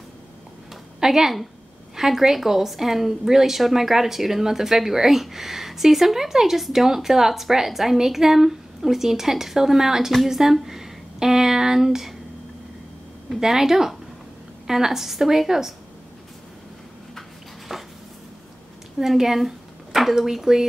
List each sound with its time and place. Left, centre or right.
1.0 s a woman's voice: centre
13.4 s a woman's voice: centre
17.7 s a sound: centre
18.9 s speech: centre